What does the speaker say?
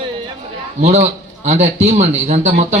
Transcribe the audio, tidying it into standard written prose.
మూడవ అంటే టీం అండి ఇదంతా మొత్తం.